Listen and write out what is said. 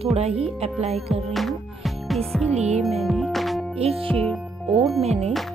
थोड़ा ही अप्लाई कर रही हूँ, इसीलिए मैंने एक शेड और मैंने।